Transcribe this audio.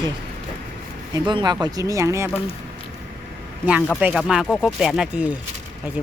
ให้เบิ่งว่าข่อยกินนี่หยังแน่เบิ่ง ย่างกลับไปกลับมาก็ครบ8 นาทีข่อยสิ